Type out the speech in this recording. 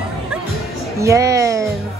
Yes.